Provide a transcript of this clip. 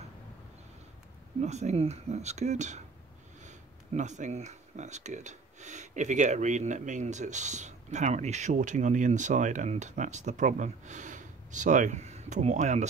Nothing, that's good. Nothing, that's good. If you get a reading, it means it's apparently shorting on the inside, and that's the problem. So, from what I understand,